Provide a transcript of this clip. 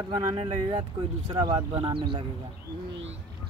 बनाने लगेगा तो कोई दूसरा बात बनाने लगेगा।